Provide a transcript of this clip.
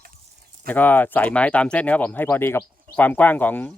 แล้วก็ใส่ไม้ตามเส้นนะครับผมให้พอดีกับความกว้างของ